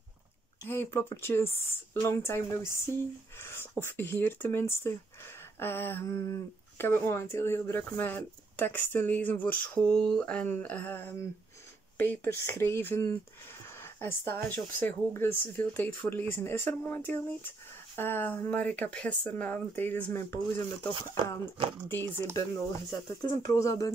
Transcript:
Hey ploppertjes, long time no see. Of hier tenminste. Ik heb het momenteel heel druk met teksten lezen voor school en papers schrijven en stage op zich ook. Dus veel tijd voor lezen is er momenteel niet. Maar ik heb gisteravond tijdens mijn pauze me toch aan deze bundel gezet. Het is een proza.